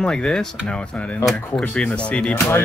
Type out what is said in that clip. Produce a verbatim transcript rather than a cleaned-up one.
Like this? No, it's not in there. Of course. Could be in the C D player.